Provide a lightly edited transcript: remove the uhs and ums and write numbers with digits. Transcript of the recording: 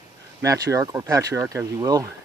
Matriarch or patriarch, as you will.